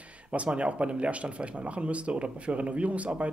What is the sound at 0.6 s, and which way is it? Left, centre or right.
Speech, right.